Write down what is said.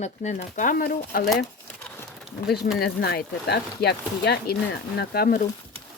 Не на камеру, але ви ж мене знаєте, так? Як це я і не на камеру.